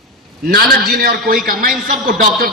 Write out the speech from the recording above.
नानक जी ने और कोई का, मैं इन सबको डॉक्टर।